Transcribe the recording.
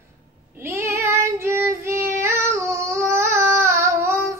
ليجزي الله.